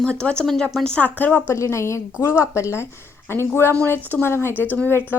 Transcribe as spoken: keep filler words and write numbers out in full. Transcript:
महत्त्वाचं म्हणजे आपण साखर वापरली नाही आहे, गूळ वापरला आहे आणि गुळामुळेच तुम्हाला माहिती आहे तुम्ही वेट लॉस.